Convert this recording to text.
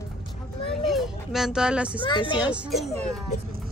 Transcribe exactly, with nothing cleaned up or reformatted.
Vean todas las especias.